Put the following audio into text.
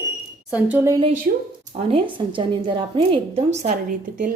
સંચો લઈ લઈશું અને સંચાની અંદર આપણે એકદમ સારી રીતે તેલ.